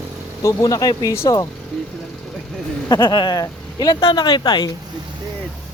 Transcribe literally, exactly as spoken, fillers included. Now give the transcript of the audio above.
Tubo na kayo piso. Piso lang po. Ilan taon na kayo, tay? fifty-eight.